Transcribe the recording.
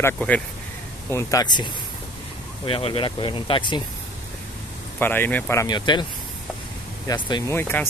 A coger un taxi. Voy a volver a coger un taxi para irme para mi hotel. Ya estoy muy cansado.